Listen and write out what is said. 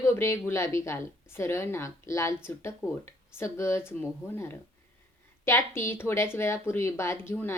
गोबरे गुलाबी गाल, सरळ नाक, लाल चुटक ओठ, सगळंच मोहणारं. त्यात ती थोड्याच वेळापूर्वी बाथ घेऊन.